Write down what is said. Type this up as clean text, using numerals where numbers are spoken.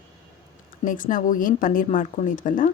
Next ನಾವು ಏನು ಪನ್ನೀರ್ ಮಾಡ್ಕೊಂಡಿದ್ವಲ್ಲ.